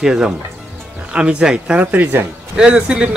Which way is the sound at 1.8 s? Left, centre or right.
Right.